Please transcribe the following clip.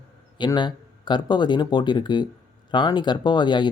என்ன கர்ப்பவதின்னு போட்டிருக்கு. ராணி கர்ப்பவதியாகி.